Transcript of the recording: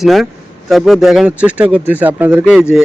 না, তারপর দেখানোর চেষ্টা করতেছি আপনাদেরকে। এই যে।